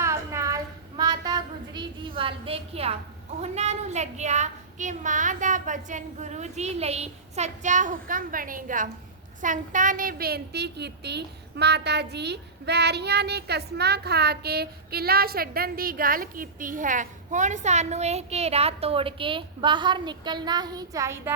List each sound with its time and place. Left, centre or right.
0.0 s child singing: centre
3.4 s speech: right; by 21.3 s centre